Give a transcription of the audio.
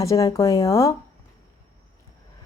가져갈 거예요.